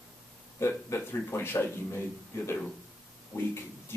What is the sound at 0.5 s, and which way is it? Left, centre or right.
Speech, left.